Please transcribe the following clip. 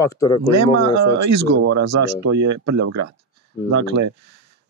Faktora koji Nema izgovora zašto je prljav grad. Dakle,